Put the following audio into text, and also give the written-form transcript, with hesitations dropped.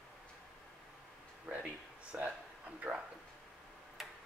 Ready, set, I'm dropping.